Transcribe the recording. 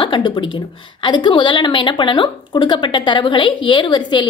கண்டுபிடிக்கணும். அதுக்கு முதல்ல நம்ம என்ன பண்ணணும்? கொடுக்கப்பட்ட தரவுகளை ஏறு வரிசையில்.